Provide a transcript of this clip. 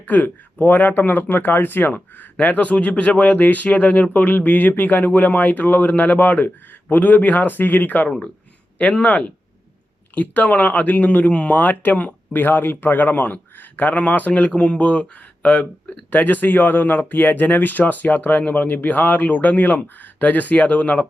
പോരാട്ടം നടത്തുന്ന കാഴ്ചയാണ്. നേരത്തെ സൂചിപ്പിച്ച പോലെ ദേശീയ തെരഞ്ഞെടുപ്പുകളിൽ BJPക്ക് അനുകൂലമായിട്ടുള്ള ഒരു നിലപാട് പൊതുവെ ബീഹാർ സ്വീകരിക്കാറുണ്ട്. എന്നാൽ ഇത്തവണ അതിൽ നിന്നൊരു മാറ്റം ബീഹാറിൽ പ്രകടമാണ്. കാരണം മാസങ്ങൾക്ക് മുമ്പ് തേജസ്വി യാദവ് നടത്തിയ ജനവിശ്വാസ് യാത്ര എന്ന് പറഞ്ഞ് ബീഹാറിലുടനീളം തേജസ്വി യാദവ് നടത്തിയ